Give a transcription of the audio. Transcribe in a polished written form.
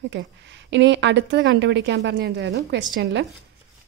Okay, ഇനി അടുത്തത് കണ്ടുപിടിക്കാൻ പറഞ്ഞ എന്തായിരുന്നു ക്വസ്റ്റ്യനിൽ?